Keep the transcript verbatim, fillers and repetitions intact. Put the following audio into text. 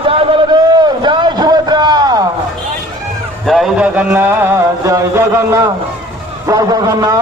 Joy Baladev, Joy Subhadra, Joy Jagannath, Joy Jagannath, Joy Jagannath.